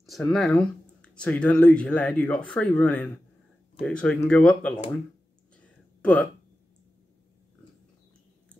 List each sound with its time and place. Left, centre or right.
0.0 s speech: centre